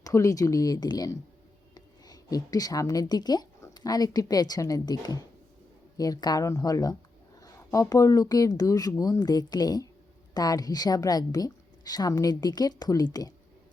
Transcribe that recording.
থলি ঝুলিয়ে দিলেন, একটি সামনের দিকে আর একটি পেছনের দিকে। এর কারণ হলো, অপর লোকের দোষ গুণ দেখলে তার হিসাব রাখবে সামনের দিকের থলিতে।